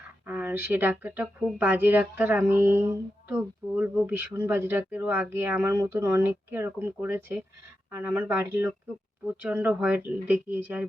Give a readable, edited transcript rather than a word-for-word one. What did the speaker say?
আর সে ডাক্তারটা খুব বাজে ডাক্তার, আমি তো বলবো ভীষণ বাজে ডাক্তার। ও আগে আমার মতন অনেককে এরকম করেছে, আর আমার বাড়ির লোককেও প্রচণ্ড ভয় দেখিয়েছে। আর।